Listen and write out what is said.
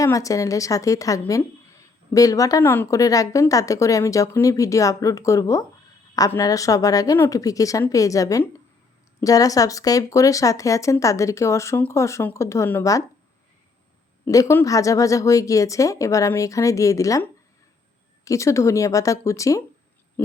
আমার চ্যানেলের সাথেই থাকবেন। Bell button on করে রাখবেন, তাতে করে আমি যখনই ভিডিও আপলোড করব আপনারা সবার আগে নোটিফিকেশান পেয়ে যাবেন। যারা সাবস্ক্রাইব করে সাথে আছেন তাদেরকে অসংখ্য অসংখ্য ধন্যবাদ। দেখুন ভাজা ভাজা হয়ে গিয়েছে। এবার আমি এখানে দিয়ে দিলাম কিছু ধনিয়া পাতা কুচি।